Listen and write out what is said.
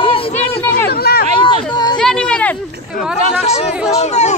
Сени менен, сени менен. Жакшы.